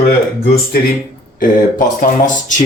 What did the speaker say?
Şöyle göstereyim. Paslanmaz çelik.